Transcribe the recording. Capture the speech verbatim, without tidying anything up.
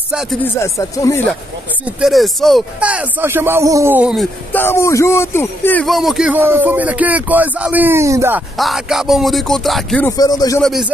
Sete dezessete, família, se interessou? É só chamar o homem. Tamo junto e vamos que vamos, família, que coisa linda! Acabamos de encontrar aqui no Feirão da Joana Bezerra.